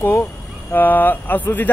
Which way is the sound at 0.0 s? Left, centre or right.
Left.